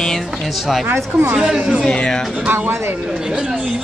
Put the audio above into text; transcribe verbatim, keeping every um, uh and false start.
It's like Ah, es como yeah. agua del.